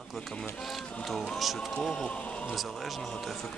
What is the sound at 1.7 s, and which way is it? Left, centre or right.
Speech, left.